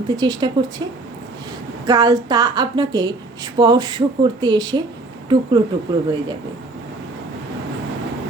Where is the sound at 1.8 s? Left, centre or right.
Centre.